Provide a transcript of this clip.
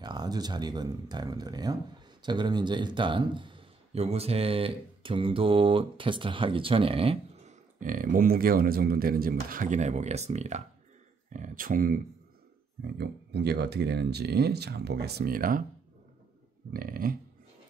아주 잘 익은 다이아몬드네요. 자, 그러면 이제 일단 요것의 경도 테스트를 하기 전에 몸무게가 어느 정도 되는지 한번 확인해 보겠습니다. 총 무게가 어떻게 되는지 자, 한번 보겠습니다. 네.